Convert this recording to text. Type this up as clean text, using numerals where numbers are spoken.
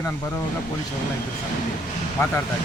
ನಾನು ಬರುವಾಗ ಪೊಲೀಸರೆಲ್ಲ ಇದ್ದರು ಸರ್, ಅಲ್ಲಿ ಮಾತಾಡ್ತಾ ಇದ್ದೆ.